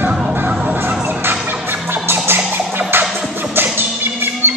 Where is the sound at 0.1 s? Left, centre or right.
Centre.